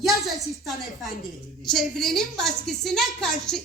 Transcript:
Yaz asistan efendi, çevrenin baskısına karşı.